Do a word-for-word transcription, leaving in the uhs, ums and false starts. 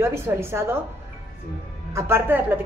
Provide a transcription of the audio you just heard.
Yo he visualizado, aparte de platicar.